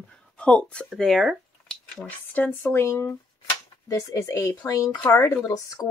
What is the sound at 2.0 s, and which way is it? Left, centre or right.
Speech, left.